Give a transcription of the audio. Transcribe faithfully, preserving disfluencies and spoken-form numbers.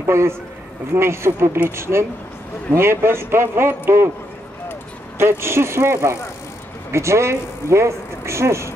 Bo jest w miejscu publicznym. Nie bez powodu. Te trzy słowa. Gdzie jest krzyż?